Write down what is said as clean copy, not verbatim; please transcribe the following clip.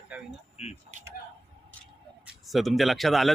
So तुमच्या लक्षात आलं.